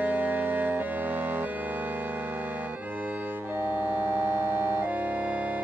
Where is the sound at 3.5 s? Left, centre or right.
Right.